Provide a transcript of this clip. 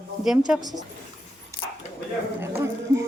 Cem çok.